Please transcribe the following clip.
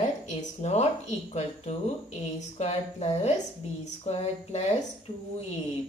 Is not equal to a square plus b square plus 2ab.